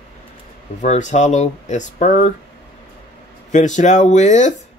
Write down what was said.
Reverse Holo Espurr. Finish it out with